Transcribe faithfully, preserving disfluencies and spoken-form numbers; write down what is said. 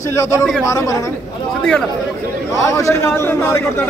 ആവശ്യമില്ലാത്തവരോട് മാറാൻ പറയണം. ശ്രദ്ധിക്കണം. ആവശ്യമില്ലാത്തവരോട് മാറിക്കൊടുത്താ.